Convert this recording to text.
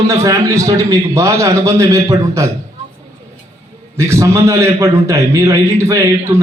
ఉన్న ఫ్యామిలీస్ తోటి మీకు బాగా అనుబంధం ఏర్పడి ఉంటుంది, మీకు సంబంధాలు ఏర్పడి ఉంటాయి, మీరు ఐడెంటిఫై.